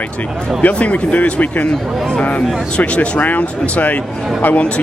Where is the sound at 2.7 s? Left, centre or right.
Left.